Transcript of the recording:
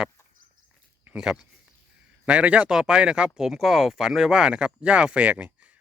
นี่ครับ ในระยะต่อไปนะครับ ผมก็ฝันไว้ว่านะครับหญ้าแฝกนี่